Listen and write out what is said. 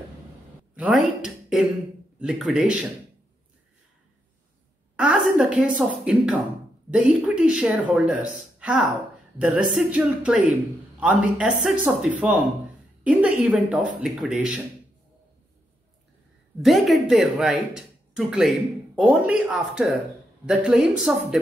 Right in liquidation. As in the case of income, the equity shareholders have the residual claim on the assets of the firm in the event of liquidation. They get their right to claim only after the claims of